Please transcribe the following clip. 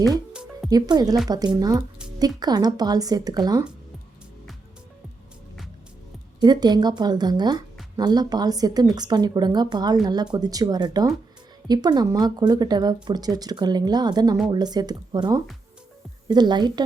இப்போ இதில் பார்த்திங்கன்னா திக்கான பால் சேர்த்துக்கலாம். இது தேங்காய் பால் தாங்க. நல்லா பால் சேர்த்து மிக்ஸ் பண்ணி கொடுங்க. பால் நல்லா கொதித்து வரட்டும். இப்போ நம்ம கொழுக்கட்டைவை பிடிச்சி வச்சுருக்கோம் இல்லைங்களா, அதை நம்ம உள்ளே சேர்த்துக்க போகிறோம். இது லைட்டாக.